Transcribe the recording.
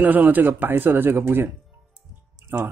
的时候呢，这个白色的这个部件啊。